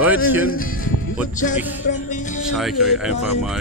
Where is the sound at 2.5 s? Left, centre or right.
Centre.